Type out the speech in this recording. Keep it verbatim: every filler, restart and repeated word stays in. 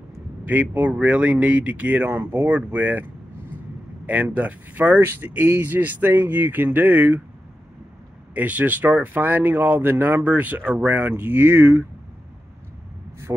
People really need to get on board with. And the first easiest thing you can do is just start finding all the numbers around you.